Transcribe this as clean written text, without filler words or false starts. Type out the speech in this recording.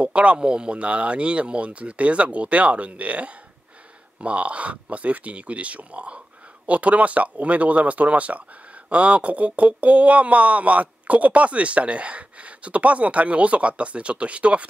ここからもう7人、もう点差5点あるんで、まあ、セーフティーに行くでしょう、まあ。お、取れました。おめでとうございます。取れました。うん、ここはまあまあ、ここパスでしたね。ちょっとパスのタイミング遅かったっすね。ちょっと人が2